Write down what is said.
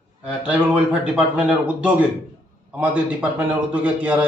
Tribal welfare ডিপার্টমেন্টের উদ্যোগে, আমাদের ডিপার্টমেন্টের উদ্যোগে টিআরআই।